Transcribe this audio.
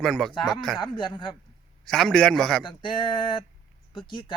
มันบัก 3 เดือนครับ 3 เดือนบ่ครับ ตั้งแต่พฤศจิกา